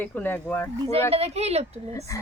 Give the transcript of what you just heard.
দেখুন একবার, ডিজাইনটা দেখেই লোভ চলে এসেছে।